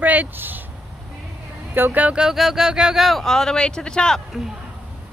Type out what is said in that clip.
Bridge. Go, go, go, go, go, go, go, all the way to the top.